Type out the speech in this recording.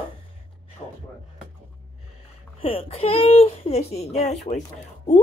Okay, let's see, that's works.